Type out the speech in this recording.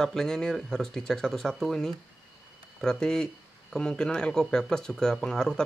Supply-nya ini harus dicek satu-satu ini. Berarti kemungkinan elco B plus juga pengaruh.